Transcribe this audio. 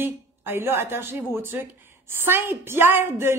Hey, là, attachez vos tuques. Saint-Pierre de